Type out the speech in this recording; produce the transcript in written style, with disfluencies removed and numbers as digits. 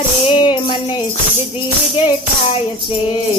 રે, મને શિવજી દેખાય છે.